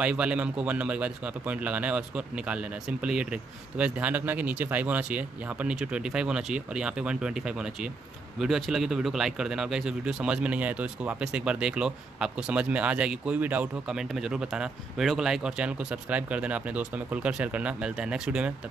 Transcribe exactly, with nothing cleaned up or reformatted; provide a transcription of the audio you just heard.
Five वाले में हमको वन नंबर के बाद इसको यहाँ पे पॉइंट लगाना है और इसको निकाल लेना है। सिंपल ये ट्रिक। तो गाइस ध्यान रखना कि नीचे फाइव होना चाहिए, यहाँ पर नीचे ट्वेंटी फाइव होना चाहिए और यहाँ पे one twenty five होना चाहिए। वीडियो अच्छी लगी तो वीडियो को लाइक कर देना और गाइस वीडियो समझ में नहीं आए तो इसको वापस एक बार देख लो, आपको समझ में आ जाएगी। कोई भी डाउट हो कमेंट में जरूर बताना। वीडियो को लाइक और चैनल को सब्सक्राइब कर देना, अपने दोस्तों में खुलकर शेयर करना। मिलता है नेक्स्ट वीडियो में, तब।